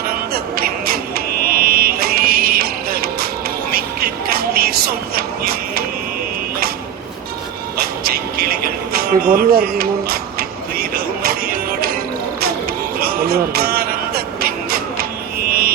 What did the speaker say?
ஆனந்தத்தின் எல்லை. இந்த பூமிக்கு கண்ணீர் சொந்தம் இல்லை. பச்சை கிளிகள் இப்போ ஒன்று தான் இருக்குங்க மேம். பாட்டுக்குயிலோ மடியோடு ஒன்று தான் இருக்கு. ஆனந்தத்தின்.